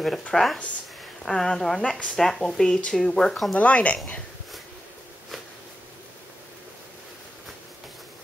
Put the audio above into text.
Give it a press, and our next step will be to work on the lining.